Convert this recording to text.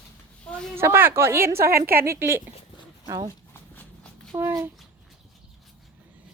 สปาก็อิน så han kan ikke lide. เอาโอ้ย.